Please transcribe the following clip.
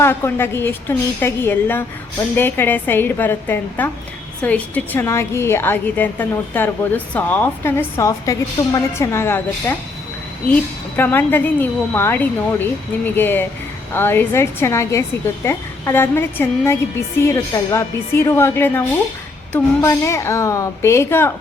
ಹಾಕೊಂಡಾಗ ಎಷ್ಟು ನೀಟಾಗಿ ಎಲ್ಲ ಒಂದೇ ಕಡೆ ಸೈಡ್ ಬರುತ್ತೆ ಅಂತ. ಸೊ ಎಷ್ಟು ಚೆನ್ನಾಗಿ ಆಗಿದೆ ಅಂತ ನೋಡ್ತಾ ಇರ್ಬೋದು. ಸಾಫ್ಟ್ ಅಂದರೆ ಸಾಫ್ಟಾಗಿ ತುಂಬಾ ಚೆನ್ನಾಗಾಗುತ್ತೆ. ಈ ಪ್ರಮಾಣದಲ್ಲಿ ನೀವು ಮಾಡಿ ನೋಡಿ, ನಿಮಗೆ ರಿಸಲ್ಟ್ ಚೆನ್ನಾಗೇ ಸಿಗುತ್ತೆ. ಅದಾದಮೇಲೆ ಚೆನ್ನಾಗಿ ಬಿಸಿ ಇರುತ್ತಲ್ವ, ಬಿಸಿ ಇರುವಾಗಲೇ ನಾವು ತುಂಬಾ ಬೇಗ.